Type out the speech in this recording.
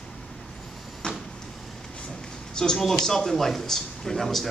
So it's going to look something like this. Okay, that must.